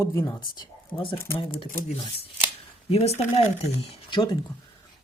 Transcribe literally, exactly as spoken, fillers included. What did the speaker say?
дванадцять. Лазер має бути по дванадцять. І виставляєте її чотенько.